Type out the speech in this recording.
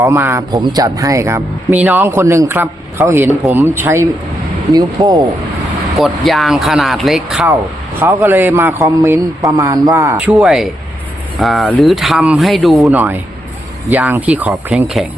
มาผมจัดให้ครับ มีน้องคนหนึ่งครับ เขาเห็นผมใช้ นิ้วโป้ กดยางขนาดเล็กเข้า เขาก็เลยมาคอมเมนต์ประมาณว่าช่วย หรือทำให้ดูหน่อย ยางที่ขอบแข็งๆ